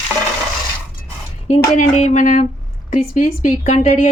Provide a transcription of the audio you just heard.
ఇంతేనండి, మన crispy sweet corn ready.